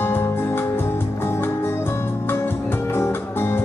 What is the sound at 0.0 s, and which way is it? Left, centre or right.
Music, left.